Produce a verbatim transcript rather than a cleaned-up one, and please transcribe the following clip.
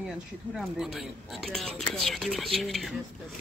თუ რამდენი იყო?